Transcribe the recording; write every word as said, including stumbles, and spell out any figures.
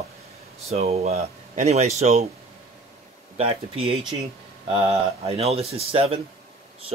So uh, anyway, so back to pHing. Uh, I know this is seven.